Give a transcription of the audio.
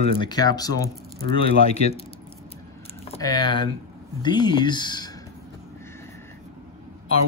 In the capsule, I really like it. And these are